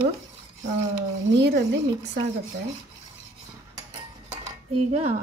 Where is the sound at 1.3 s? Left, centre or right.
Right.